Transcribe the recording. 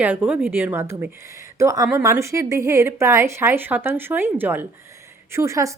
Share করবো ভিডিওর মাধ্যমে। তো আমার মানুষের দেহের প্রায় 60%ই জল। সুস্বাস্থ্য।